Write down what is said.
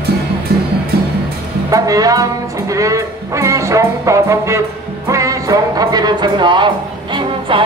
咱下暗是一个非常大团结、非常团结的场合，人才。